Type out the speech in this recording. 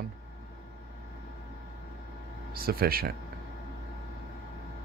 Sufficient.